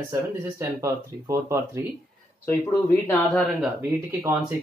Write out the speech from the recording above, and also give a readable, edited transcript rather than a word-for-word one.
7, this is 10 power 3, 4 power 3. So ఇప్పుడు వీటిని ఆధారంగా వీటికి.